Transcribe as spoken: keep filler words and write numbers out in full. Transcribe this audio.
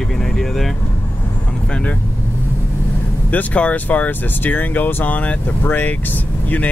Give you an idea there on the fender. This car, as far as the steering goes on it, the brakes, you name